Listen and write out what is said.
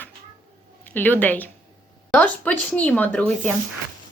Людей. Тож почнімо, друзі.